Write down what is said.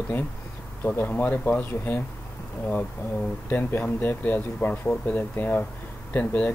होते हैं। तो अगर हमारे पास जो है 10 पे हम देख रहे हैं, 0.4 पे देखते हैं या 10 पे।